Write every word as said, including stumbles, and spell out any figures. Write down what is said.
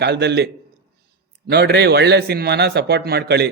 ಕಾಲದಲ್ಲಿ. ನೋಡ್ರಿ, ಒಳ್ಳೆ ಸಿನಿಮಾನ ಸಪೋರ್ಟ್ ಮಾಡ್ಕೊಳ್ಳಿ.